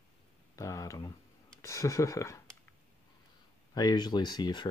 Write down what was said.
I don't know. I usually see